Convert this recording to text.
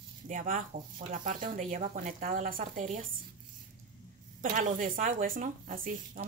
De abajo, por la parte donde lleva conectadas las arterias, para los desagües, ¿no? Así.